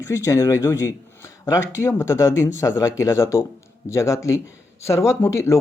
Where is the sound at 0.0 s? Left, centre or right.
Left.